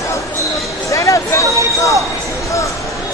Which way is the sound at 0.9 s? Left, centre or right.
Left.